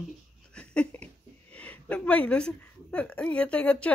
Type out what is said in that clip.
Nagmaylo. Ang yata nga.